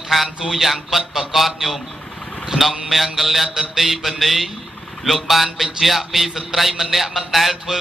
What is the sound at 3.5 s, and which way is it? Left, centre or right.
A man's voice, centre.